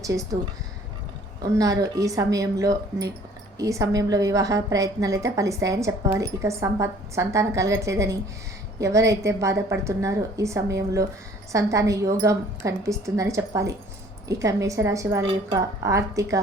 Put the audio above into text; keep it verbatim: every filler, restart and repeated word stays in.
చేస్తూ ఉన్నారు. ఈ సమయంలో ఈ సమయంలో వివాహ ప్రయత్నాలు అయితే ఫలిస్తాయని చెప్పాలి. ఇక సంప సంతానం కలగట్లేదని ఎవరైతే బాధపడుతున్నారో ఈ సమయంలో సంతాన యోగం కనిపిస్తుందని చెప్పాలి. ఇక మేషరాశి వారి యొక్క ఆర్థిక.